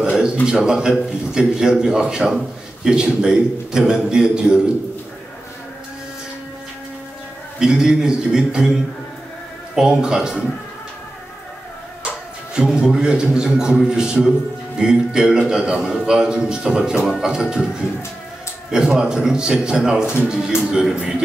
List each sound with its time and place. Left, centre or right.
0.0 s a sound: centre
0.5 s a man's voice: centre
7.5 s a man's voice: centre
9.8 s a man's voice: centre
12.7 s a man's voice: centre
18.7 s a man's voice: centre